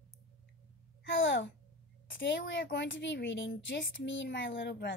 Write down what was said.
Hello. Today we are going to be reading Just Me and My Little Brother.